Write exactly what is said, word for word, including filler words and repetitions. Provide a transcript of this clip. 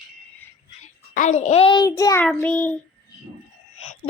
আর এই যে আমি।